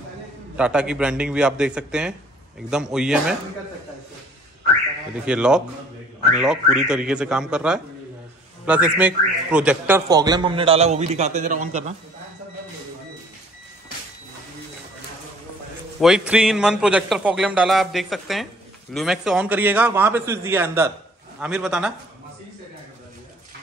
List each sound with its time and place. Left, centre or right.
0.6 s a man's voice: centre
5.2 s a man's voice: centre; by 11.9 s right
16.0 s a man's voice: centre